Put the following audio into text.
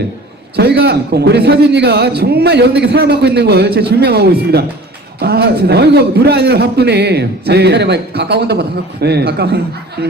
고마워. 저희가 우리 서진이가 정말 여러분들께 사랑받고 있는 걸 제가 증명하고 있습니다. 아, 세상에. 어이구, 노래 아니라 바쁘네. 자, 기다려봐. 가까운 데보다 네. 가까운.